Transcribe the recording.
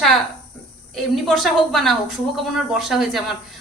এমনি বর্ষা হোক বা না হোক, শুভকামনার বর্ষা হয়েছে আমার।